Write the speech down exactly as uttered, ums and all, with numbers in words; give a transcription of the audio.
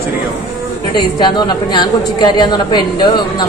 ടേസ്റ്റാന്ന് പറഞ്ഞപ്പോ ഞാൻ കൊച്ചിക്കാരിയാന്ന് പറഞ്ഞപ്പോ എന്റെ.